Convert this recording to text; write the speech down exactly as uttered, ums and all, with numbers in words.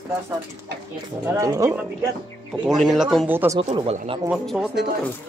Tol, oh. Putulin nila tong butas ko, tol. Wala na akong masusuot nito, tol.